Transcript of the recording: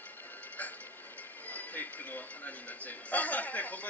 フェイクの花になっちゃいます。ここ。